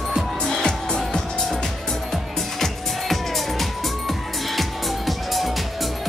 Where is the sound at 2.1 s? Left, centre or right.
Centre.